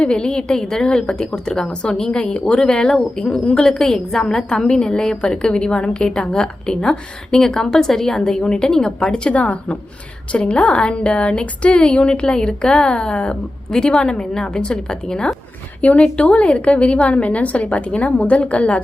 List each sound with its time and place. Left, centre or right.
0.0 s a woman's voice: left
9.3 s a woman's voice: left
13.7 s a woman's voice: centre
16.1 s a woman's voice: left